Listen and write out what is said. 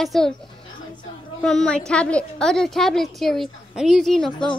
So from my tablet, other tablet series, I'm using a phone.